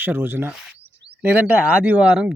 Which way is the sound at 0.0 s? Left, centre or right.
Right.